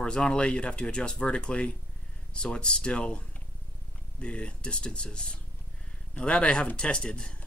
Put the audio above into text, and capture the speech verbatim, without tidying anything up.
Horizontally, you'd have to adjust vertically so it's still the distances. Now that I haven't tested.